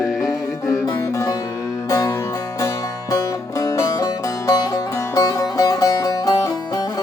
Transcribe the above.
Dedim ben.